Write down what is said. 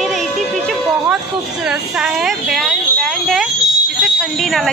रही थी पीछे बहुत खूबसूरत सा है, बैंड है जिससे ठंडी ना लगे।